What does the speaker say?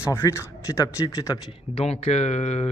Sans filtre, petit à petit, petit à petit. Donc.